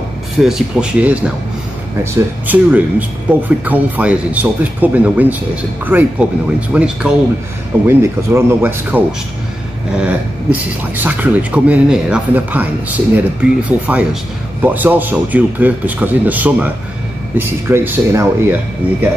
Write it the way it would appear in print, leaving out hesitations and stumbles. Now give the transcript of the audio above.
30 plus years now. And it's two rooms, both with coal fires in. So this pub in the winter is a great pub in the winter. When it's cold and windy, because we're on the west coast, this is like sacrilege, coming in here, having a pint, sitting near the beautiful fires. But it's also dual purpose, because in the summer, this is great sitting out here, and you get